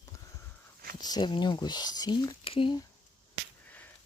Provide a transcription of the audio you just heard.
Оце в нього стільки.